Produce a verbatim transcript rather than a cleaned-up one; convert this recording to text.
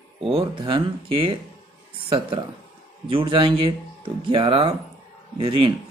और धन के सत्रह जुड़ जाएंगे तो ग्यारह ऋण।